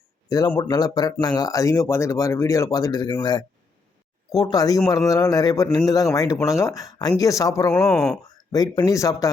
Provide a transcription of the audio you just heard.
இதெல்லாம் போட்டு நல்லா பிரட்டினாங்க. அதையுமே பார்த்துட்டு பாரு, வீடியோவில் பார்த்துட்டு இருக்குங்களே. கூட்டம் அதிகமாக இருந்ததுனால நிறைய பேர் நின்று தாங்க வாங்கிட்டு போனாங்க. அங்கேயே சாப்பிட்றவங்களும் வெயிட் பண்ணி சாப்பிட்டாங்க.